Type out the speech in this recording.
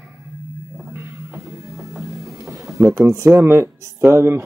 На конце мы ставим.